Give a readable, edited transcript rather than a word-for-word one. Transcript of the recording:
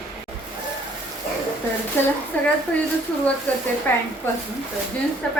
तर चला, सगळ्यात पहिले तर सुरुवात करते पॅन्टपासून. तर जीन्सच्या.